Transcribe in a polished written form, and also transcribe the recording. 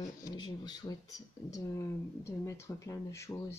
Je vous souhaite de mettre plein de choses.